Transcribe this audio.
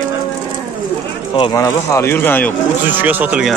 Xo'p, mana bu hali yurgani yo'q. 33 ga sotilgan.